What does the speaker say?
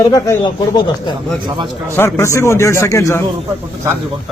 ಬರಬೇಕಾಗಿಲ್ಲ, ಕೊಡ್ಬೋದು ಅಷ್ಟೇ. ಸರ್, ಪ್ರೆಸ್ಸಿಗೆ ಒಂದು 2 ಸೆಕೆಂಡ್ ಸರ್.